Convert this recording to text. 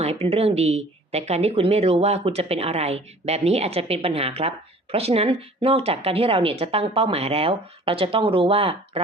หมายเป็นเรื่องดี แต่การที่คุณไม่รู้ว่าคุณจะเป็นอะไร แบบนี้อาจจะเป็นปัญหาครับ เพราะฉะนั้นนอกจากการที่เราเนี่ยจะตั้งเป้าหมายแล้ว เราจะต้องรู้ว่า